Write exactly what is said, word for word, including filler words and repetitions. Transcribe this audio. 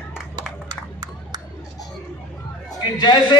कि जैसे।